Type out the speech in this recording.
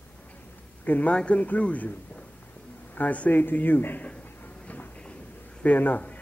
In my conclusion, I say to you, fear not.